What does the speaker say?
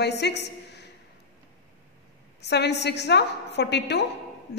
By 6, 7 6 42.